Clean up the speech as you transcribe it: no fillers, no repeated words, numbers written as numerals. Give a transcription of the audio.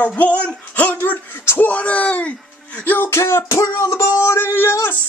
120! You can't put it on the body, yes!